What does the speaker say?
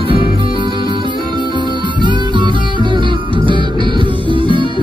(no speech)